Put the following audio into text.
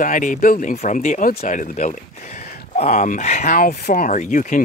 A building from the outside of the building. How far you can